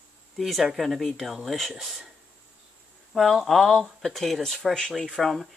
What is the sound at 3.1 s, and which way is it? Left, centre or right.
Speech, centre.